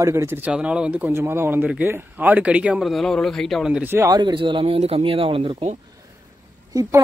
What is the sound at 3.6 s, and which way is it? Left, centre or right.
Speech, centre.